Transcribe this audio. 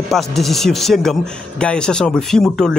Passe décisif séngam. Gars yi, saison bi fii mu toll.